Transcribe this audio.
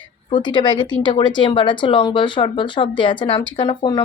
প্রতিটা ব্যাগে তিনটা করে চেম্বার আছে, long bell, short bell সব দেওয়া আছে। নাম, ঠিকানা, ফোন।